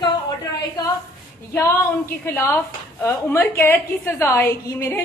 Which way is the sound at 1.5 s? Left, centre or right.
Left.